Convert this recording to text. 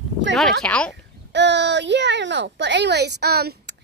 You know how to count? Yeah, I don't know. But anyways,